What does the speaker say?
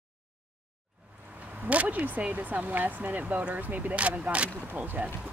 What would you say to some last-minute voters? Maybe they haven't gotten to the polls yet.